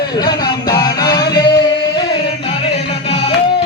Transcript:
தனம் தானானே நானே நன்னா.